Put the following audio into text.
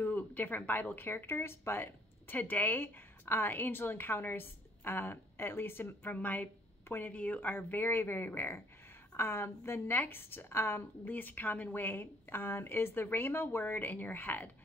Different Bible characters, but today, angel encounters, at least from my point of view, are very, very rare. The next least common way is the Rhema word in your head.